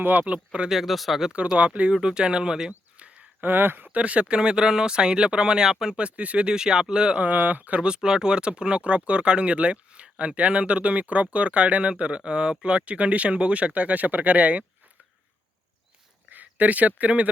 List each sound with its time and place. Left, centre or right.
0.0 s speech: right
0.7 s speech: centre
1.5 s speech: right
3.4 s speech: right
3.8 s speech: right
6.1 s speech: right
7.3 s speech: right
7.8 s speech: centre
16.3 s speech: right